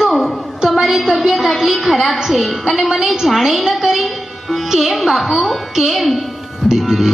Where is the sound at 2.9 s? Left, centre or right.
Centre.